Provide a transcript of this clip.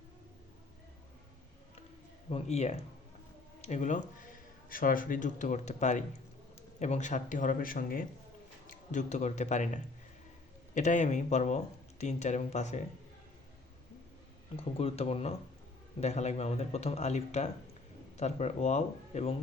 এবং ইয়া, এগুলো সরাসরি যুক্ত করতে পারি এবং 7টি হরফের সঙ্গে যুক্ত করতে পারি না। এটাই আমি পর্ব 3, 4 এবং 5-এ খুব গুরুত্বপূর্ণ দেখা লাগবে আমাদের। প্রথম আলিফটা, তারপর ওয়াও এবং।